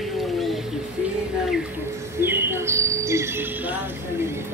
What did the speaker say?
Oficina, en su oficina, en su casa, en el